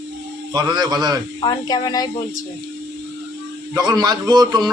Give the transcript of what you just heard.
কথা দিয়ে কথা রাখি। অন ক্যামেরায় বলছে। যখন মাজবো তোমরা।